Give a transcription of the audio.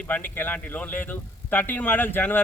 బండికి ఎలాంటి లోన్ లేదు. 13 మోడల్ జనవరి.